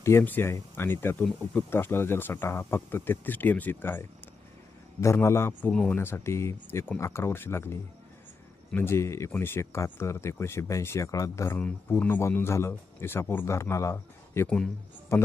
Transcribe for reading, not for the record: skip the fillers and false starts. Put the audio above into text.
TMC आहे आणि त्यातून उपयुक्त असलेला जलसाठा हा फक्त 33 TMC इतका आहे. धरणाला पूर्ण होण्यासाठी एकूण 11 वर्षे लागली. म्हणजे 1971 ते 1982 या काळात धरण पूर्ण बांधून झालं. इसापूर धरणाला एकूण 15.